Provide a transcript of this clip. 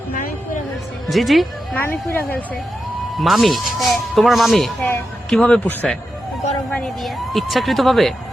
মামি পুড়ে ফেলছে। জি জি। মামি পুড়ে ফেলছে। মামি? হ্যাঁ। তোমার মামি? হ্যাঁ। কিভাবে পুষছে? গরম পানি দিয়ে। ইচ্ছাকৃতভাবে?